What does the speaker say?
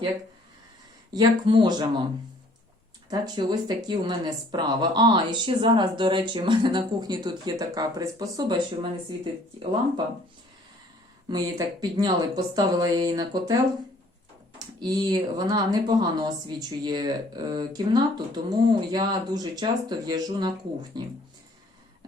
Як можемо. Так що ось такі у мене справи. А, і ще зараз, до речі, в мене на кухні тут є така приспособа, що в мене світить лампа. Ми її так підняли, поставила я її на котел. І вона непогано освічує кімнату, тому я дуже часто в'яжу на кухні.